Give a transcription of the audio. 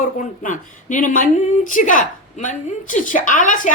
కోరుకుంటున్నాను. నేను మంచిగా మంచి చాలా.